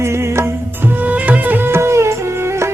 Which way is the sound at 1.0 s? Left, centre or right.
Right.